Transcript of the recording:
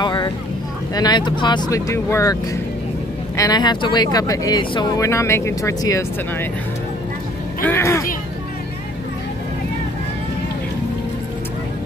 Then I have to possibly do work, and I have to wake up at 8, so we're not making tortillas tonight.